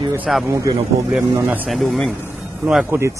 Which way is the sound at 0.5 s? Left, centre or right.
Right.